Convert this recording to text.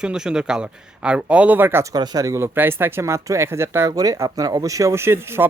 সুন্দর সুন্দর কালার আর all over কাজ করা শাড়িগুলো। প্রাইস থাকছে মাত্র 1000 টাকা করে। আপনারা অবশ্যই অবশ্যই সব।